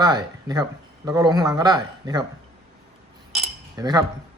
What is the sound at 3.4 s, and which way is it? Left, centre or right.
Cutlery, centre.